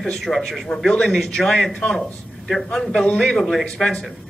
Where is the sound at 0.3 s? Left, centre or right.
Left.